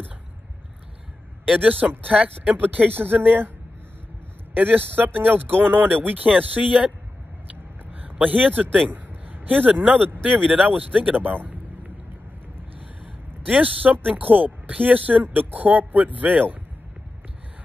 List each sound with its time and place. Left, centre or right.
1.6 s speech: right
4.6 s speech: right
7.9 s a man's voice: right
10.2 s speech: right
13.5 s speech: right